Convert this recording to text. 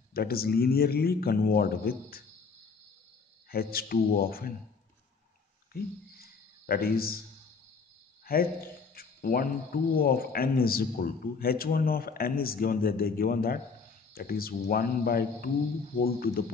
That is linearly convolved with h2 of n. Okay, that is h12 of n is equal to h1 of n is given that they given that, that is 1 by 2 whole to the